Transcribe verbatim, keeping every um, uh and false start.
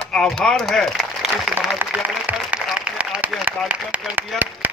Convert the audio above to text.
आभार है इस महाविद्यालय पर कि आपने आज यह कार्यक्रम कर दिया।